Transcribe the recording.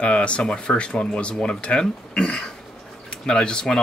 So my first one was 1 of 10. Then I just went